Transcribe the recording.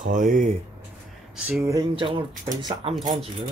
佢。紹興酒我俾3湯匙佢。